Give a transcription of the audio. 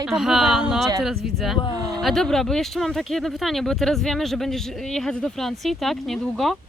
I tam pływają Aha, no ludzie. Teraz widzę. A dobra, bo jeszcze mam takie jedno pytanie, bo teraz wiemy, że będziesz jechać do Francji, tak? Niedługo.